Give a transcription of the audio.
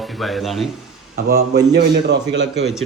പഴയതാണ്. അപ്പോൾ വലിയ വലിയ ട്രോഫികളൊക്കെ വെച്ചിട്ട്.